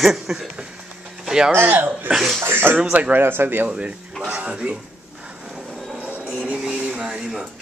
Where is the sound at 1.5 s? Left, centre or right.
Right.